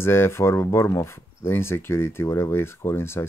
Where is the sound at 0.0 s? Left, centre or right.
Left.